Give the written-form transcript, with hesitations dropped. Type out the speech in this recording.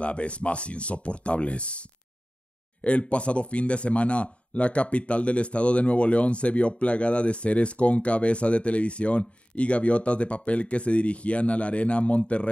Vez más insoportables. El pasado fin de semana, la capital del estado de Nuevo León se vio plagada de seres con cabeza de televisión y gaviotas de papel que se dirigían a la Arena Monterrey.